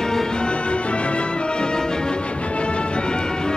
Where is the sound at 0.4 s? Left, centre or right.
Left.